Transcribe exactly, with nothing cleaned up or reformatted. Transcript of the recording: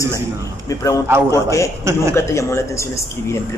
Sí, sí, no. Mi pregunta, ¿por Aura, vaya. qué nunca te llamó la atención escribir en